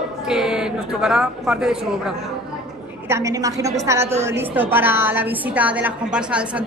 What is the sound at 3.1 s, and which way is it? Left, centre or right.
A woman's voice, centre.